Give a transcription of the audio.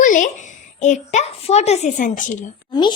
স্কুলে একটা photo session ছিল। আমি।